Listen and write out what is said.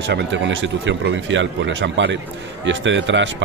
Precisamente con la institución provincial pues les ampare y esté detrás.